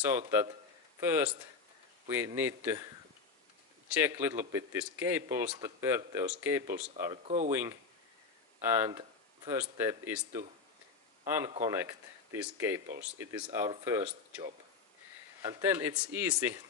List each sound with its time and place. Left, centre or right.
1.0 s speech: centre
4.0 s speech: centre
7.2 s speech: right
8.5 s speech: centre